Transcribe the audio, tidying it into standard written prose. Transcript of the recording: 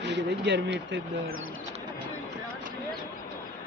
11 minute થઈ 10.